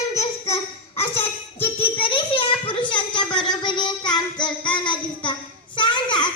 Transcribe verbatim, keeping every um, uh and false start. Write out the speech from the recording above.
ज्येष्ठ अशा कितीतरी स्त्रिया पुरुषांच्या बरोबरीने काम करताना दिसतात. सांज.